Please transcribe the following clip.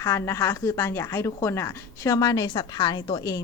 คัญนะคะ คือตาลอยากให้ทุกคนอะเชื่อมั่นในศรัทธาในตัวเอง